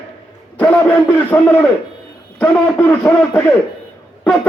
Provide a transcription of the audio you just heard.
জেলা বিএনপির সম্মেলনে জামালপুর সদর থেকে।